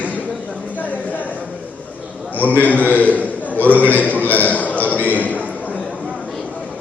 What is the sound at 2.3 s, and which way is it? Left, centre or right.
A man's voice, left.